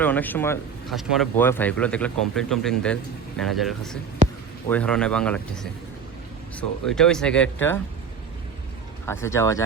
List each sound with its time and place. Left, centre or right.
0.0 s speech: centre
4.2 s basketball bounce: right
4.7 s speech: centre
6.6 s speech: centre
9.0 s speech: centre